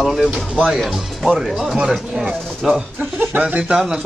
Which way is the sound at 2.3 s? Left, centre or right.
Centre.